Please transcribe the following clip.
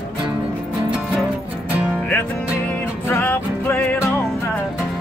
So let the needle drop and play it all night.